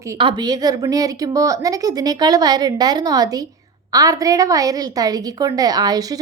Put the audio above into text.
അഭിയെ ഗർഭിണിയായിരിക്കുമ്പോ നിനക്ക് ഇതിനേക്കാൾ വയറുണ്ടായിരുന്നോ ആദി? ആർദ്രയുടെ വയറിൽ തഴുകിക്കൊണ്ട് ആയുഷ്.